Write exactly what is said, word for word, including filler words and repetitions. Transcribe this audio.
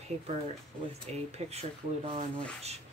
Paper with a picture glued on, which